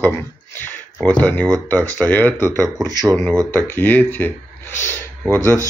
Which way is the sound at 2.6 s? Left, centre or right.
Right.